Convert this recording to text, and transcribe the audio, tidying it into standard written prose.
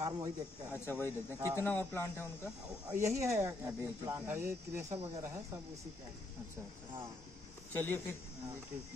Farm वही देखते हैं। अच्छा, वही देखते हैं। हाँ। कितना और प्लांट है उनका? यही है प्लांट है, ये क्रेशर वगैरह है सब उसी का है। अच्छा। हाँ। चलिए फिर। हाँ, ठीक।